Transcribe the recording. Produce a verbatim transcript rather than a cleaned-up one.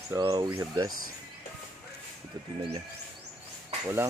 So we have this. Ito, tingnan niyo. Walang